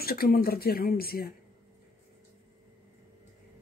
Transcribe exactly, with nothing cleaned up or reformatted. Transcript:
داك المنظر ديالهم مزيان.